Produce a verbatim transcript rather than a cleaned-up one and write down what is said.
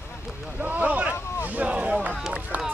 Bravo!